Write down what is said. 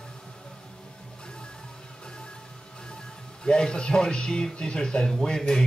Yeah, it's a Charlie Sheen t-shirt says winning.